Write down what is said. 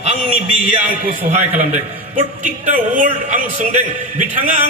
आंनि बिहिया आंखौ सहाय खालामदों। प्रत्येकथा वर्ड आं सोंदों, बिथाङा।